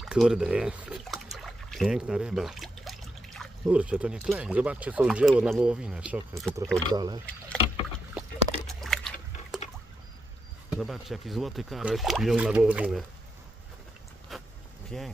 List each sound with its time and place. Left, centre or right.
0.0 s speech: centre
6.9 s speech: centre
8.1 s a sound: centre
10.7 s speech: centre
14.3 s a sound: centre
14.9 s speech: centre